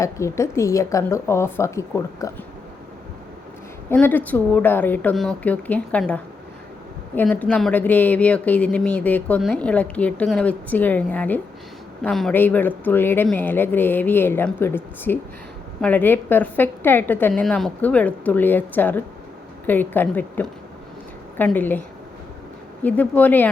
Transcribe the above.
ആക്കിയിട്ട് തീയൊക്കെ കണ്ട് ഓഫാക്കി കൊടുക്കുക. എന്നിട്ട് ചൂടാറിയിട്ടൊന്ന് നോക്കി നോക്കിയേ, കണ്ട. എന്നിട്ട് നമ്മുടെ ഗ്രേവിയൊക്കെ ഇതിന്റെ മീതേക്കൊന്ന് ഇളക്കിയിട്ട് ഇങ്ങനെ വെച്ച് കഴിഞ്ഞാൽ നമ്മുടെ ഈ വെളുത്തുള്ളിയുടെ മേലെ ഗ്രേവിയെല്ലാം പിടിച്ച് വളരെ പെർഫെക്റ്റായിട്ട് തന്നെ നമുക്ക് വെളുത്തുള്ളി അച്ചാർ കഴിക്കാൻ പറ്റും. കണ്ടില്ലേ? ഇതുപോലെയാണ്.